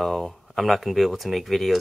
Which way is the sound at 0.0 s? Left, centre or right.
Centre.